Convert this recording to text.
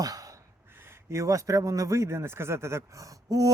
І у вас прямо не вийде не сказати так: "О!"